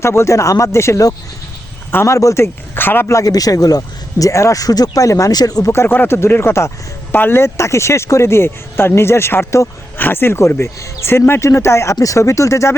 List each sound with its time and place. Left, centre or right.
0.0 s speech: left
2.0 s speech: left
3.1 s speech: left
5.3 s speech: left
5.7 s speech: left
7.1 s speech: left
11.9 s speech: left